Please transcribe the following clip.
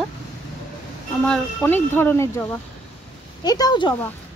আমার অনেক ধরনের জবা, এটাও জবা।